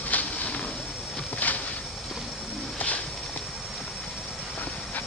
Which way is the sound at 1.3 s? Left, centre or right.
Left.